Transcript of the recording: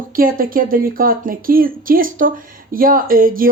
Таке делікатне тісто. Я